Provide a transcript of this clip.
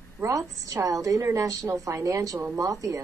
Rothschild International Financial Mafia.